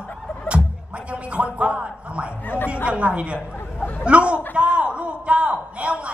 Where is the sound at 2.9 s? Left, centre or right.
Right.